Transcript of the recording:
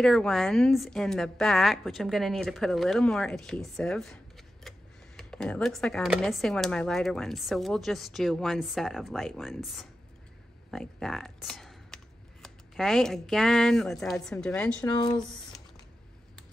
Ones in the back, which I'm gonna need to put a little more adhesive. And it looks like I'm missing one of my lighter ones, so we'll just do one set of light ones like that. Okay, again, let's add some dimensionals.